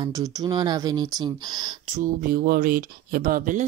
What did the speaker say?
And you do not have anything to be worried about. But.